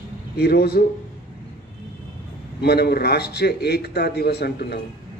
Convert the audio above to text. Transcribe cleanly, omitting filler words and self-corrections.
ఈరోజు మనం రాష్ట్రీయ ఏక్తా దివస్ అంటున్నాం.